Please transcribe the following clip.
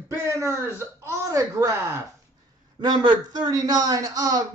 Banners autograph, number 39 of